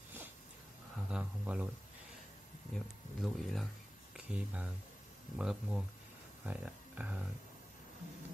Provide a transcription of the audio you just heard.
Hoàn toàn không có lỗi. Nhưng lưu ý là khi bạn mở nguồn phải.